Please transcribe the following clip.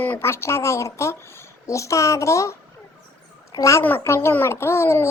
First vlog ಆಗಿರುತ್ತೆ. ಇಷ್ಟ ಆದರೆ ವ್ಲಾಗ್ ಕಂಟಿನ್ಯೂ ಮಾಡ್ತೀನಿ ನಿಮಗೆ.